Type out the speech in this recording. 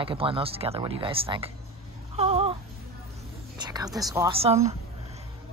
I could blend those together. What do you guys think? Oh, check out this awesome